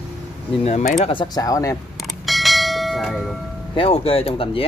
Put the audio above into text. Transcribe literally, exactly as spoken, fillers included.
Nhìn máy rất là sắc sảo anh em. Đây luôn. Khá ok trong tầm giá.